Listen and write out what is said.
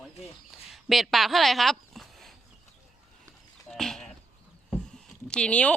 เบ็ดปากเท่าไหร่ครับ กี่นิ้ว